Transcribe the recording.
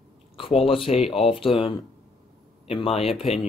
Quality of them, in my opinion.